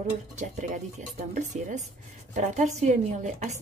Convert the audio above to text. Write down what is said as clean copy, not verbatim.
Gjatë përgatitjes të ëmbëlsirës, për atë arsye mielli.